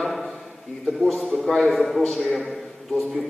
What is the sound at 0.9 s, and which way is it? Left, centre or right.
A man's voice, centre.